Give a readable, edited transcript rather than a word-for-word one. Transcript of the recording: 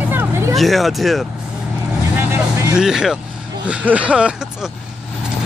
Yeah, I did. Yeah.